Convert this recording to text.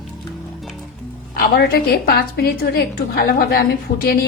আবার এটাকে 5 মিনিট ধরে একটু ভালোভাবে আমি ফুটিয়ে নিয়ে।